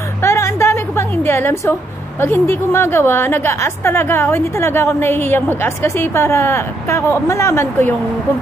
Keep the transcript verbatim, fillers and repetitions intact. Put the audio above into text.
Parang ang dami ko pang hindi alam. So, pag hindi ko magawa, nag-a-ask talaga ako. Hindi talaga ako nahihiyang mag-ask kasi para kako, malaman ko yung kung